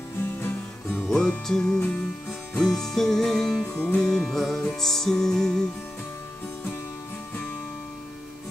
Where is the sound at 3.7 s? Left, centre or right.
Left.